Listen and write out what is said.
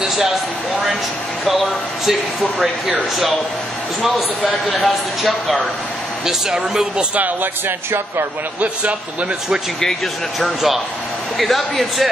This has the orange in color safety footbrake here. So, as well as the fact that it has the chuck guard, this removable style Lexan chuck guard. When it lifts up, the limit switch engages and it turns off. Okay, that being said,